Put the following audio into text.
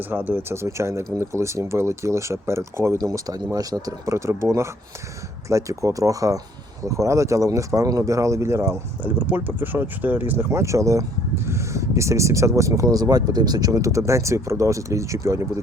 Згадується, звичайно, як вони колись їм вилетіли ще перед ковідом останній матч при трибунах. Атлетіко трохи лихорадить, але вони впевнено обіграли Вільяреал. А Ліверпуль поки що 4 різних матчі, але після 88 хвилин забивають, подивимося, чи вони ту тенденцію продовжать в Лізі чемпіонів. Буде.